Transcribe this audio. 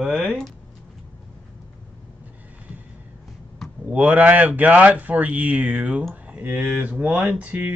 What I have got for you is 1, 2,